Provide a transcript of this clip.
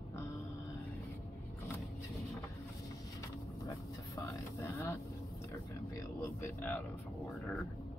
I'm going to rectify that. They're going to be a little bit out of order.